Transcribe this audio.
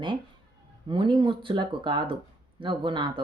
మునిముచ్చులకు కాదు. నువ్వు నాతో.